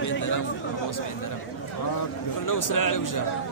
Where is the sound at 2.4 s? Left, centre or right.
Left.